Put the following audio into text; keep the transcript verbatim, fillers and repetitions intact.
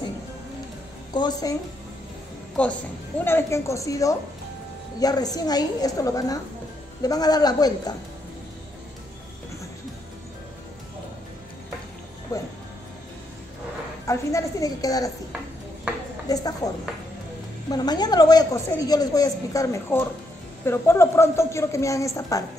Cosen, cosen. Una vez que han cocido, ya recién ahí esto lo van a, le van a dar la vuelta. Bueno, al final les tiene que quedar así, de esta forma. Bueno, mañana lo voy a coser y yo les voy a explicar mejor, pero por lo pronto quiero que me hagan esta parte.